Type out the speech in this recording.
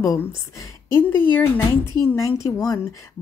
Albums. In the year 1991,